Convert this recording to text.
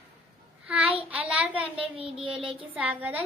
Hi, എല്ലാവർക്കും എന്റെ വീഡിയോയിലേക്ക് സ്വാഗതം.